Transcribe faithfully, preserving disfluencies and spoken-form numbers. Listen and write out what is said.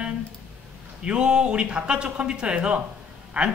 요 우리 바깥쪽 컴퓨터에서.